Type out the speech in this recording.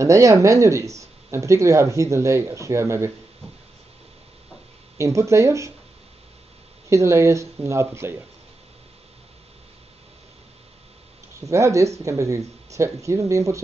And then you have many of these, and particularly you have hidden layers. You have maybe input layers, hidden layers, and an output layer. So if you have this, you can basically give them the input.